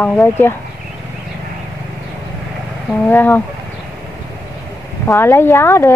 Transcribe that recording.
Ghê chưa? Ghê không? Họ lấy gió để.